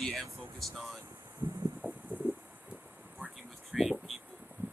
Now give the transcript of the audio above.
Am focused on working with creative people.